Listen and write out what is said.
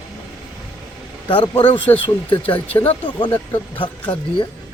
তারপরেও সে শুনতে চাইছে না, তখন একটা ধাক্কা দিয়ে।